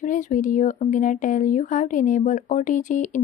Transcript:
Today's video, I'm gonna tell you how to enable OTG in